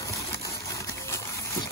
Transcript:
Just